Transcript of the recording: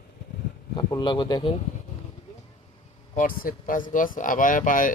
কাপড় লাগবে দেখেন, কটসেট 5 গজ, আবায়া।